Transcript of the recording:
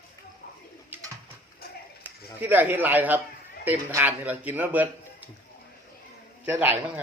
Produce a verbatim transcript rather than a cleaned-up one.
ที่แรกเฮ็ดหลายนะครับ เต็มทานนี่เรากินแล้วเบิด เสียดายมั้งครับ